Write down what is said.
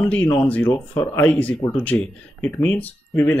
Only non-zero for I is equal to j. It means we will